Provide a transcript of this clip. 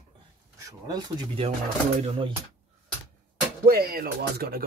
Sure, what else would you be doing on a Friday night? Well, I was gonna go.